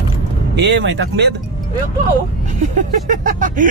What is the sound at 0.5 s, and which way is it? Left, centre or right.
Speech, right.